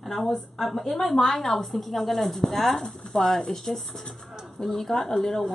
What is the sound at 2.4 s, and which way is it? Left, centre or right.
Speech, centre.